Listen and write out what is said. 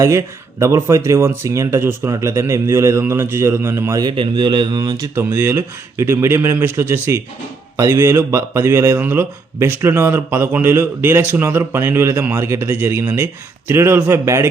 అలాగే 5531 సింజెంటా చూసుకున్నట్లయితే 8,500 నుంచి జరుగుతుందండి మార్కెట్. 8,500 నుంచి 9,000. ఇటు మీడియం మీడియం బెస్ట్లు వచ్చేసి 10,000, 10,500. బెస్ట్లు ఉన్న 11,000, డీలక్స్ ఉన్న 12,000 అయితే మార్కెట్ అయితే జరిగిందండి. 355 బ్యాడ్.